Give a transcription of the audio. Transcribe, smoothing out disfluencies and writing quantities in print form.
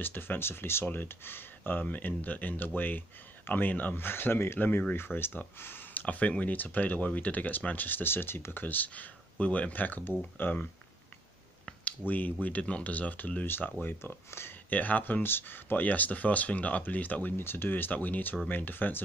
Defensively solid in the way. I mean, let me rephrase that. I think we need to play the way we did against Manchester City because we were impeccable. We did not deserve to lose that way, but it happens. But yes, the first thing that I believe that we need to do is that we need to remain defensively.